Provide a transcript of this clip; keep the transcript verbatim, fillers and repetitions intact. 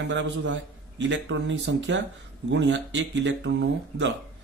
બરાબર શું થાય? ઇલેક્ટ્રોનની સંખ્યા ગુણ્યા એક ઇલેક્ટ્રોનનું દળ.